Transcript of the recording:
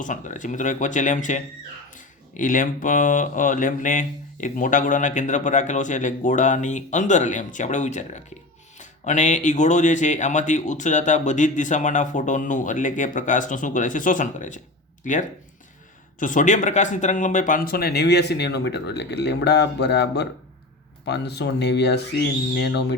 શોષણ કરે છે. મિત્રો, એક વચ્ચે લેમ્પ છે. એ લેમ્પને એક મોટા ગોળાના કેન્દ્ર પર રાખેલો છે, એટલે ગોળાની અંદર લેમ્પ છે, આપણે વિચારી રાખીએ. અને એ ગોળો જે છે, આમાંથી ઉત્સર્જાતા બધી જ દિશામાંના ફોટોનનું, એટલે કે પ્રકાશનું શું કરે છે? શોષણ કરે છે. ક્લિયર? જો સોડિયમ પ્રકાશની તરંગ લંબાઈ 589 નેનોમીટર, એટલે કે લેમડા બરાબર 589 નેનોમીટર.